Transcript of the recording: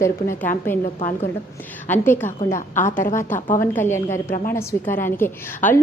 తరపున క్యాంపెయిన్లో పాల్గొనడం, అంతేకాకుండా ఆ తర్వాత పవన్ కళ్యాణ్ గారి ప్రమాణ స్వీకారానికి అల్లు